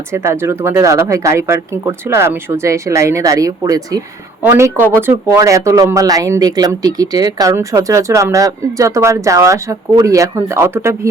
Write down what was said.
আছে, তার জন্য তোমাদের দাদাভাই গাড়ি পার্কিং করছিল আর আমি সোজা এসে লাইনে দাঁড়িয়ে পড়েছি। অনেক বছর পর এত লম্বা লাইন দেখলাম টিকিটের, কারণ সচরাচর আমরা যতবার যাওয়া আসা করি এখন অতটা ভিড়।